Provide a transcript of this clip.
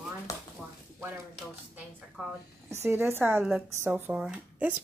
Or whatever those things are called. See, that's how it looks so far. It's